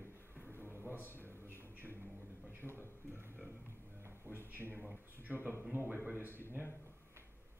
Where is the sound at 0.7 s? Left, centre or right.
Right.